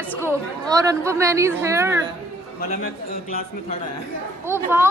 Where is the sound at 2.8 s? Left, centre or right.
Left.